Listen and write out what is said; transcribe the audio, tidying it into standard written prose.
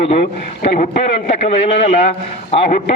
ತನ್ನ ಹುಟ್ಟೂರು ಅಂತಕ್ಕಂಥ ಏನದಲ್ಲ, ಆ ಹುಟ್ಟು.